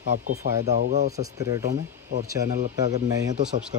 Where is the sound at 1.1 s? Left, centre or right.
Centre.